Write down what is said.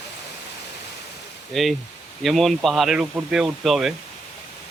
এই এমন পাহাড়ের উপর দিয়ে উঠতে হবে।